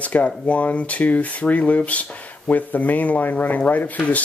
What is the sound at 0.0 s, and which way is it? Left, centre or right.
Speech, left.